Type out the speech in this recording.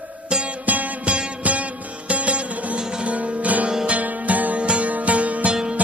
(no speech)